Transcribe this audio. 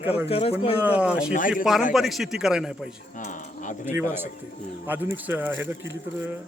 करावी, पण शेती पारंपरिक शेती करायला नाही पाहिजे. हा, आधुनिक. त्रिवार शक्ती आधुनिक ह्याचं केली तर.